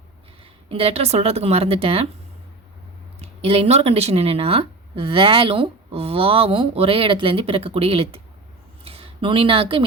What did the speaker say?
இந்த லெட்டரை சொல்கிறதுக்கு மறந்துட்டேன். இதில் இன்னொரு கண்டிஷன் என்னென்னா, வேலும் வாவும் ஒரே இடத்துலேருந்து பிறக்கக்கூடிய எழுத்து. நுனினாக்கு.